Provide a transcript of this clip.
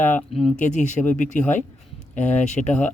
KG হিসেবে বিক্রি হয়। সেটা।